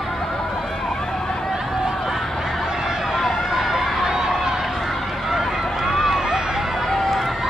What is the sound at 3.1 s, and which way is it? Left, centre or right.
Run, centre.